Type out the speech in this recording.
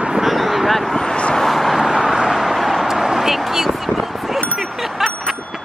Finally riding. And cutesy bootsy.